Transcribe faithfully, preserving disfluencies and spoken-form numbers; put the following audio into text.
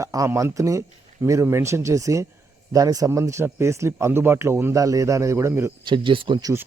ఆ మంత్ని మీరు మెన్షన్ చేసి దానికి సంబంధించిన పే స్లిప్ అందుబాటులో ఉందా లేదా అనేది కూడా మీరు చెక్ చేసుకొని చూసుకో.